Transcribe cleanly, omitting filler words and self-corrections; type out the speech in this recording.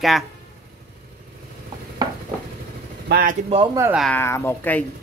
K. 394 đó là một cây.